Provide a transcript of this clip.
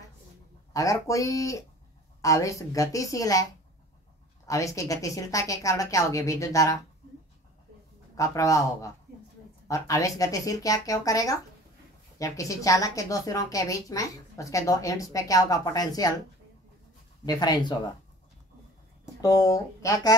अगर कोई आवेश गतिशील है, आवेश की गतिशीलता के कारण क्या होगी, विद्युत धारा का प्रवाह होगा। और आवेश गतिशील क्या क्यों करेगा, जब किसी चालक के दो सिरों के बीच में उसके दो एंड्स पे क्या होगा, पोटेंशियल डिफरेंस होगा। तो क्या कह